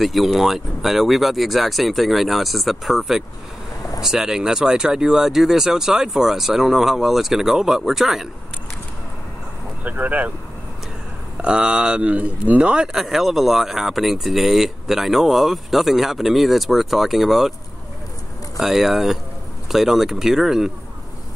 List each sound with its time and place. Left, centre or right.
0.0 s speech: centre
9.8 s speech: right
11.4 s speech: centre
18.6 s speech: centre